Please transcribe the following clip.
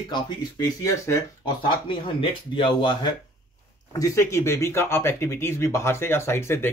काफी स्पेसियस है और साथ में यहाँ नेक्स्ट दिया हुआ है, जिससे कि बेबी का आप एक्टिविटीज भी बाहर से या साइड से देख।